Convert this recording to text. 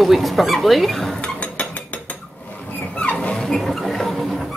Weeks probably.